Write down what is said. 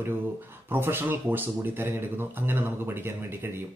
ഒരു professional course കൂടി തിരഞ്ഞെടുക്കുന്നു. അങ്ങനെ നമുക്ക് പഠിക്കാൻ വേണ്ടി കഴിയും.